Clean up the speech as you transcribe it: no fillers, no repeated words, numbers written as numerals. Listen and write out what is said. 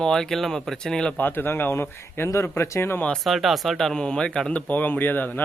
வாழ்க்கையில் நம்ம பிரச்சனைகளை பார்த்து தாங்க ஆகணும். எந்த ஒரு பிரச்சனையும் நம்ம அசால்ட்டாக அசால்ட்டாக ஆரம்பம் மாதிரி கடந்து போக முடியாது. அதனால்.